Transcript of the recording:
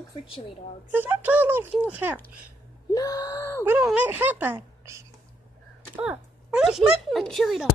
For chili dogs. There's no chili dogs in this house. No! We don't make hot dogs. Oh, We just make a chili dog.